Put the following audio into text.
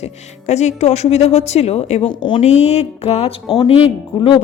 কাজে একটু অসুবিধা হচ্ছিল এবং অনেক গাছ, অনেকগুলো।